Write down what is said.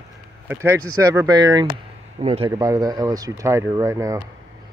A Texas Everbearing. I'm gonna take a bite of that LSU Tiger right now.